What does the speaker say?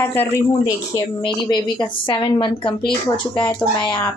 कर रही हूँ, देखिए मेरी बेबी का 7 मंथ कंप्लीट हो चुका है, तो मैं यहाँ।